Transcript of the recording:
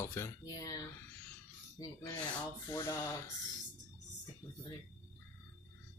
Food. Yeah. We had all four dogs standing there.